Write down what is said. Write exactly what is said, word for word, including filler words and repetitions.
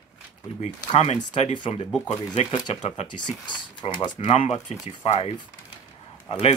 We come and study from the book of Ezekiel chapter thirty-six, from verse number twenty-five. Uh, let's